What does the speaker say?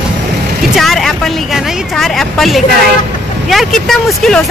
कि 4 एप्पल लेकर आना, ये 4 एप्पल लेकर आए। यार कितना मुश्किल हो।